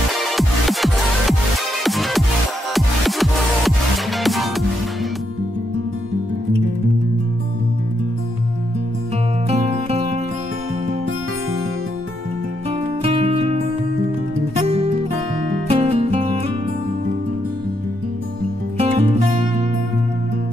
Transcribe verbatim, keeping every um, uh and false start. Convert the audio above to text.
(no speech)